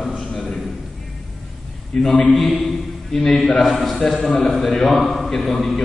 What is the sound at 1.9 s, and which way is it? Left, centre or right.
A man's voice, centre.